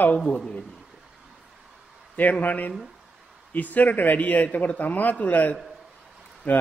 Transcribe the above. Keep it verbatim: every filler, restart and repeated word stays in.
අවබෝධ වෙන එක. තේරුණා නේද? ඉස්සරට වැඩිය එතකොට තමා තුළ.